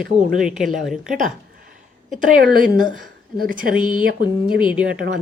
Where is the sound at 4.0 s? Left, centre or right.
Right.